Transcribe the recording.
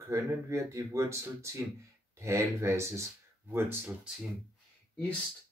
Können wir die Wurzel ziehen? Teilweises Wurzelziehen ist.